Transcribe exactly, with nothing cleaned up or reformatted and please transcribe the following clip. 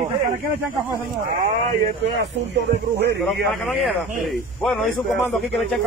¿Para qué le echan café, señor? Ay, esto es asunto de brujería. Para que no hieda. Sí. Bueno, hizo un comando aquí que le echan